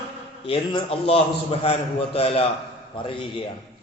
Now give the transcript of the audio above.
എന്ന് അള്ളാഹു സുബ്ഹാനഹു വ തആല പറയുകയാണ്.